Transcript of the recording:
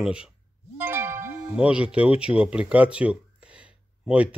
Možete ući u aplikaciju Moj.